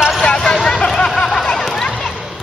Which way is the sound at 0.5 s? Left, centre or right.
Centre.